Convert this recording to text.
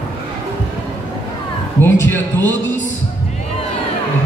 Bom dia a todos.